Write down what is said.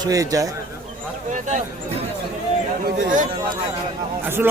হয়ে যায়। আসলে।